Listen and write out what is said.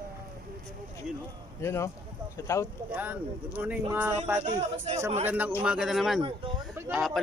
Yun oh. Shout out. Yan, good morning mga kapati. Isang magandang umaga na naman.